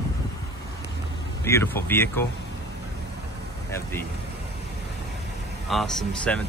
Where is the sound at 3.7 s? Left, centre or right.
Centre.